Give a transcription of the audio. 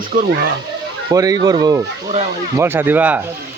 করবো, হ্যাঁ। পরে কি করবো? বলসা দিবা?